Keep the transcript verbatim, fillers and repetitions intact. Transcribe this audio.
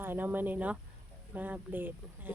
เนาะมื้อนี้เนาะ มาอัปเดต.